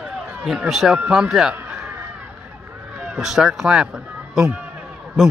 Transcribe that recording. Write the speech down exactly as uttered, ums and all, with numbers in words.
Getting herself pumped up. We'll start clapping. Boom, boom.